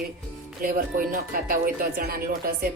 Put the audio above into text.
Flavour કોઈ ન ખાતા હોય તો ચણાનો લોટ હશે.